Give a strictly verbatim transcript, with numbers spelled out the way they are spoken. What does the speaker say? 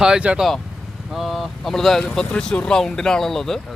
Hi ചേട്ടാ, നമ്മളിത് ഇപ്പോൾ തൃശ്ശൂർ റൗണ്ടിലാണുള്ളത്.